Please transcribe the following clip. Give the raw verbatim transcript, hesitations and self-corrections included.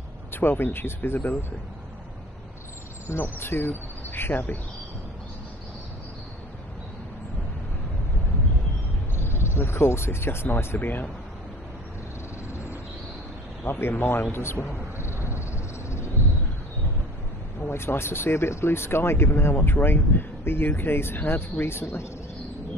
twelve inches visibility. Not too shabby. And of course it's just nice to be out. Lovely and mild as well. Always nice to see a bit of blue sky given how much rain the U K's had recently.